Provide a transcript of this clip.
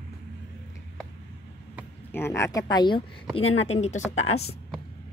Yan, aakyat tayo. Tingnan natin dito sa taas.